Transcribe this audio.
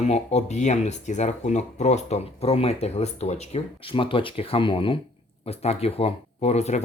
Об'ємності за рахунок просто промитих листочків, шматочки хамону. Ось так його порозриваємо.